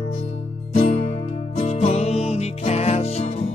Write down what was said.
Pony Castle.